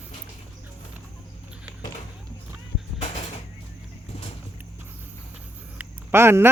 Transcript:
Panas.